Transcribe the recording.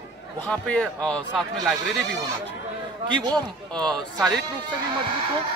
वहाँ पे साथ में लाइब्रेरी भी होना चाहिए कि वो शारीरिक रूप से भी मजबूत हो।